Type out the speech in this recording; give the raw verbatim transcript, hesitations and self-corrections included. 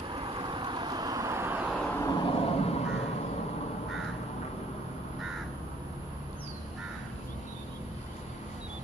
(no speech)